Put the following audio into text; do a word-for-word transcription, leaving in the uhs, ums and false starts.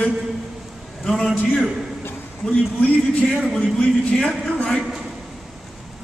Done unto you. Whether you believe you can or whether you believe you can't, you're right.